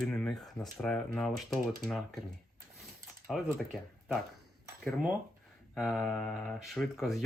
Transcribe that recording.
Не міг налаштовувати на кермі. Але то таке. Так, кермо швидко.